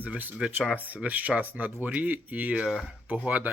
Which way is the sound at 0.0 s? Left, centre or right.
Right.